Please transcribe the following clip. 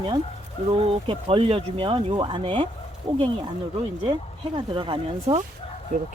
이렇게 벌려주면 요 안에 꼬갱이 안으로 이제 해가 들어가면서 이렇게.